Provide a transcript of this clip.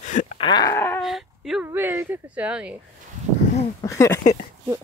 Ah. You're really ticklish, aren't you?